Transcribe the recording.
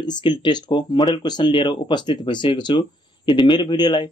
Skill टेस्टको model question लिएर उपस्थित भइसकेको छु। यदि मेरो भिडियोलाई